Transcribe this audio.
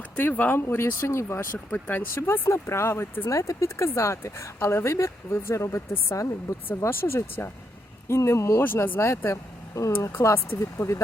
Вам у рішенні ваших питань, щоб вас направити, знаєте, підказати. Але вибір ви вже робите самі, бо це ваше життя. І не можна, знаєте, класти відповідальність.